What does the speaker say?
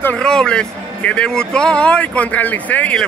Robles, que debutó hoy contra el Licey y le